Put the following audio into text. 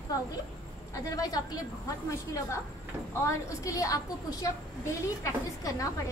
पाओगे, अदरवाइज आपके लिए बहुत मुश्किल होगा। और उसके लिए आपको pushup daily practice करना पड़ेगा।